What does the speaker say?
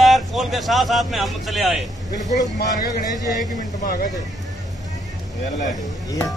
Call के साथ साथ में हम चले आए। बिल्कुल मान गए गणेश जी, 1 मिनट में आ गए थे।